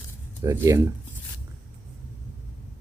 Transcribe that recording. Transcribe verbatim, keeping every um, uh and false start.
เกิดเอง